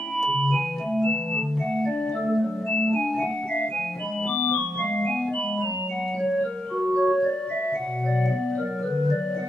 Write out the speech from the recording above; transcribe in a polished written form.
(no speech)